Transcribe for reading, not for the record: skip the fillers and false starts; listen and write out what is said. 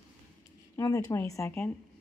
On the 22nd.